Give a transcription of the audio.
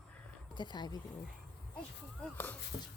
จะถ่ายวิดีโอ